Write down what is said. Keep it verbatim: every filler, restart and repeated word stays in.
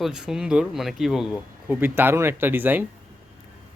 সুন্দর, মানে কি বলবো, খুবই দারুণ একটা ডিজাইন।